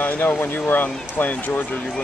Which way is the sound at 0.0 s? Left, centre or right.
Left.